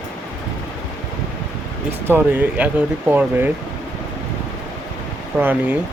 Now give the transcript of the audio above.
স্তরে 11টি পর্বের প্রাণী।